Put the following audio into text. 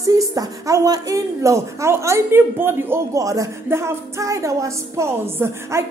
Sister, our in-law, our anybody, oh God, that have tied our spouse. I